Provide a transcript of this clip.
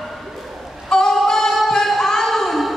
Ombak beralun.